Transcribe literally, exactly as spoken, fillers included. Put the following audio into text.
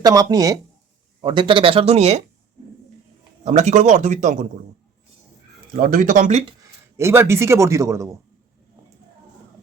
মাপ নিয়ে, অর্ধেকটাকে ব্যাসার্ধ নিয়ে আমরা কি করব? অর্ধবৃত্ত অঙ্কন করব। তাহলে অর্ধবৃত্ত কমপ্লিট। এইবার বিসিকে বর্ধিত করে দেবো।